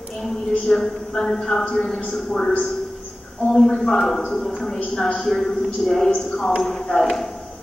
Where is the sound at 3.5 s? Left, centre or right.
Centre.